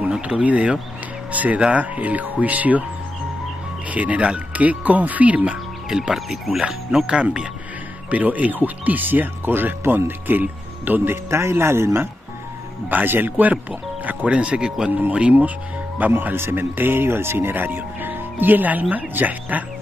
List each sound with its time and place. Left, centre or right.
0.4 s speech: right
3.9 s speech: right
5.9 s speech: centre
6.1 s speech: centre
7.1 s speech: centre
8.1 s speech: right
11.2 s speech: right
12.9 s speech: right
14.3 s speech: centre
14.9 s speech: right
16.3 s speech: right